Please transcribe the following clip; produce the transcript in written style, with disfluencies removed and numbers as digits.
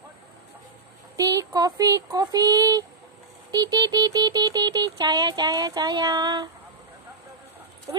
Tea, coffee, coffee, tea, tea, tea, tea, tea, tea, tea, chaya, chaya, chaya.